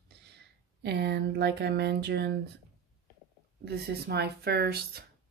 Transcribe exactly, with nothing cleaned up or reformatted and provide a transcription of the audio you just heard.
And like I mentioned, this is my first.